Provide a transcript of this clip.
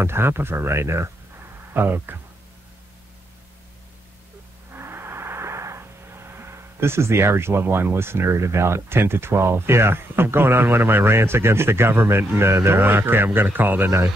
On top of her right now. Oh, come on. This is the average Loveline listener at about 10 to 12. Yeah, I'm going on one of my rants against the government, and they're okay, I'm going to call tonight.